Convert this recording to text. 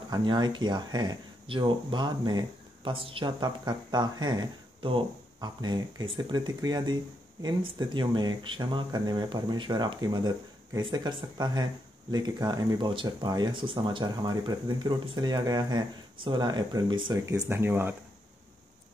अन्याय किया है जो बाद में पश्चाताप करता है, तो आपने कैसे प्रतिक्रिया दी? इन स्थितियों में क्षमा करने में परमेश्वर आपकी मदद कैसे कर सकता है? लेखिका एमी बाउचर। यह सुसमाचार हमारी प्रतिदिन की रोटी से लिया गया है, 16 अप्रैल 2021। धन्यवाद।